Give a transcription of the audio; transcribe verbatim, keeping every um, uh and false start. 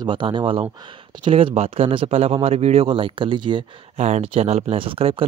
बताने वाला हूँ। तो चलिए गाइस, बात करने से पहले आप हमारे वीडियो को लाइक कर लीजिए एंड चैनल पर सब्सक्राइब कर।